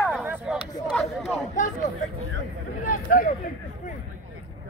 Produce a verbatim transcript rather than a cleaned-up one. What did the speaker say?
Let's go. Take the screen.